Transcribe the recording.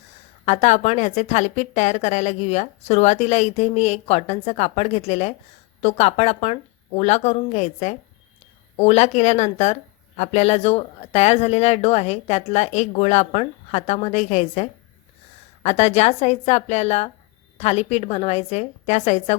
आता आपण ह्याचे थालीपीठ तयार करायला घेऊया. सुरुवातीला इथे मी एक कॉटनचं कापड घेतलेलं आहे. तो कापड आपण ओला करून घ्यायचा आहे. ओला केल्यानंतर आपल्याला जो तयार झालेला डो आहे त्यातला एक गोळा आपण हातामध्ये घ्यायचा आहे. आता ज्या साईजचा आपल्याला थालीपीठ बनवायचे त्या साईजचा.